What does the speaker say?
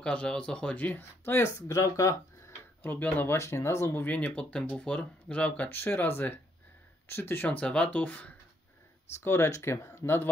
Pokażę, o co chodzi. To jest grzałka robiona właśnie na zamówienie pod ten bufor. Grzałka 3 razy 3000 watów z koreczkiem na 2